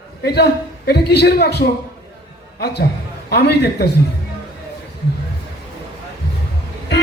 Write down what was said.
এটা এটা কিসের বাক্স? আচ্ছা, আমি দেখতেছি।